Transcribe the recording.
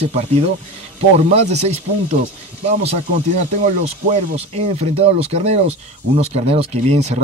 Partido por más de 6 puntos. Vamos a continuar. Tengo a los Cuervos enfrentando a los Carneros. Unos Carneros que vienen cerrando.